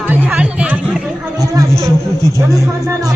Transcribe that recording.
ঝাল নেই। আপনাদের সকলকে জানাই।